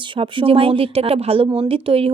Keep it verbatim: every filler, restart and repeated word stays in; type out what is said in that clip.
সবসময় মন্দিরটা একটা ভালো মন্দির তৈরি।